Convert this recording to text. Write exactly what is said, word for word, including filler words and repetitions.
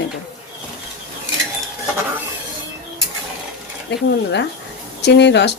নেব। দেখুন বন্ধুরা, চিনির রস।